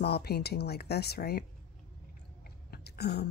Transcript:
Small painting like this, right?